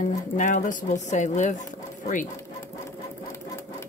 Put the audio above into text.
Now this will say live free.